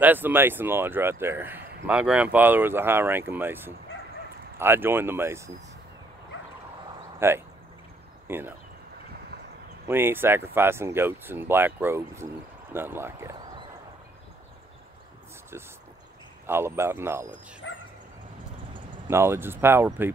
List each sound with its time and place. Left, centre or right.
0.0 s speech: centre
7.2 s speech: centre
9.8 s speech: centre
16.4 s speech: centre
17.6 s bow-wow: left
18.7 s speech: centre